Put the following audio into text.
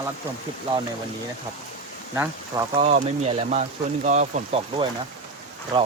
รับชมคลิปเราในวันนี้นะครับ นะเราก็ไม่มีอะไรมากช่วงนี้ก็ฝนตกด้วยนะ เรา